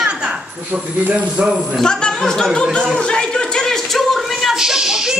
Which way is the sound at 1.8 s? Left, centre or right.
Centre.